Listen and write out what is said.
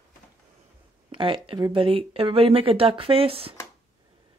All right, everybody make a duck face.